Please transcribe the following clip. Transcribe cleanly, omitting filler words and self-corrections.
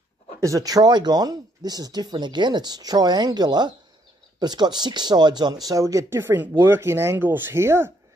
is a trigon. This is different again. It's triangular, but it's got six sides on it. So we get different working angles here.